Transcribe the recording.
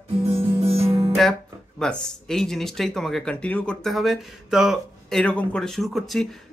Tap, বাস এই জিনিসটাই তোমাকে কন্টিনিউ করতে হবে। তো এরকম করে শুরু করছি।